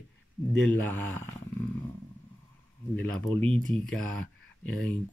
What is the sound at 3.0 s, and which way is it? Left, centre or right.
Speech, centre.